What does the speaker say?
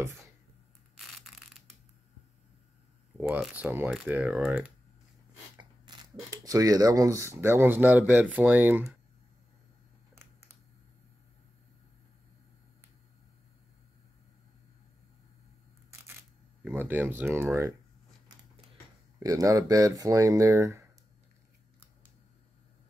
Watt, something like that, right? So yeah, that one's not a bad flame. Get my damn zoom right. Yeah, not a bad flame there.